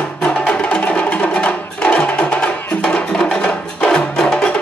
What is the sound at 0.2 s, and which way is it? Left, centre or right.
Music, left.